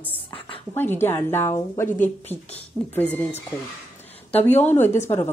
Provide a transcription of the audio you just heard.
Why did they pick the president's call? That we all know in this part of